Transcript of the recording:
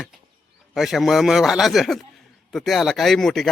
अशा मळमळवाला जर तर त्याला काही मोठी.